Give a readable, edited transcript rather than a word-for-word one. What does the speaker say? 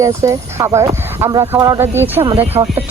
আছে খাবার, আমরা খাবার অর্ডার দিয়েছি, আমাদের খাবারটা।